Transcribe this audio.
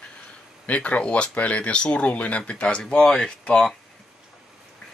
Micro USB-liitin surullinen pitäisi vaihtaa.